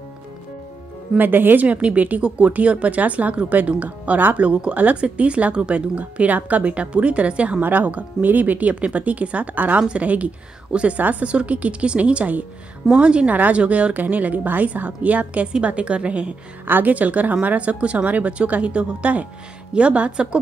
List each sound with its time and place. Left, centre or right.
1.1 s speech: right
1.7 s speech: right
2.2 s a woman's voice: right
4.5 s a woman's voice: right
5.9 s speech: right
7.6 s speech: right
11.0 s speech: right
11.2 s a woman's voice: right
16.6 s speech: right
16.9 s a woman's voice: right